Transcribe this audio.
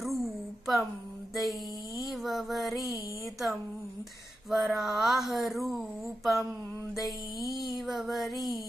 रूपं दैववरीतं वराहरूपं दैववरीतं।